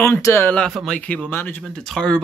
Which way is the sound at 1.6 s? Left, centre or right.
Centre.